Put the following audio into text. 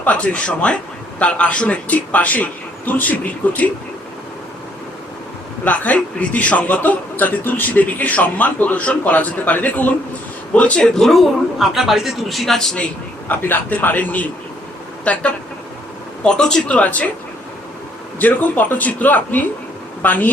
পাঠের সময় তার আসনের ঠিক পাশেই তুলসী বৃক্ষটি রাখাই রীতিসঙ্গত, যাতে তুলসী দেবীকে সম্মান প্রদর্শন করা যেতে পারে। দেখুন, বলছে ধরুন আপনার বাড়িতে তুলসী গাছ নেই, আপনি রাখতে পারেননি, তা একটা পটচিত্র আছে, যেরকম পটচিত্র আপনি বানিয়ে।